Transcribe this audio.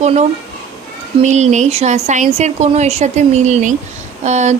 কোনো মিল নেই, সায়েন্সের কোনো এর সাথে মিল নেই।